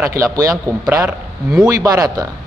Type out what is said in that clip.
Para que la puedan comprar muy barata.